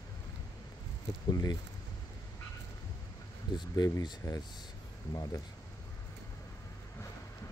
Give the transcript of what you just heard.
Hopefully this babies has mother.